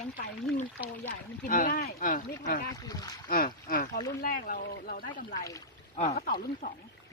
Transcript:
ยงไปนี่มันโตใหญ่มันกินไม่ได้ไม่ใครกล้ากิน พอรุ่นแรกเราได้กำไร ก็ต่อรุ่นสอง